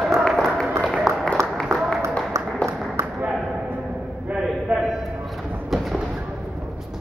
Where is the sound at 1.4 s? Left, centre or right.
Right.